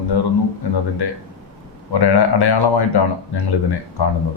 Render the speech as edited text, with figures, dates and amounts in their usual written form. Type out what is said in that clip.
മുന്നേറുന്നു എന്നതിന്റെ ഒരടയാളമായിട്ടാണ് ഞങ്ങളിതിനെ കാണുന്നത്.